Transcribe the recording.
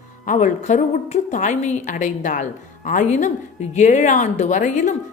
அவள் கருவுற்று தாய்மை அடைந்தாள். ஆயினும் 7 ஆண்டு வரையிலும்